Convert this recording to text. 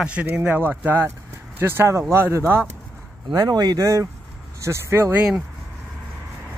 It in there like that. Just have it loaded up, and then all you do is just fill in.